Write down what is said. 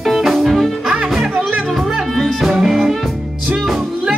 I had a little red rooster, two.